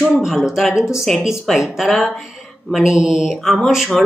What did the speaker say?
ভালো, তারা কিন্তু স্যাটিসফাই। তারা মানে আমার।